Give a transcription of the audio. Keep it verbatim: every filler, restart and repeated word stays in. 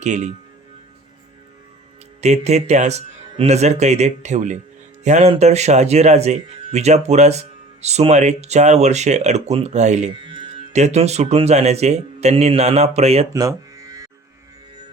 केली. तेथे त्यास नजरकैदेत ठेवले. ह्यानंतर शहाजीराजे विजापुरास सुमारे चार वर्षे अडकून राहिले. तेथून सुटून जाण्याचे त्यांनी नाना प्रयत्न.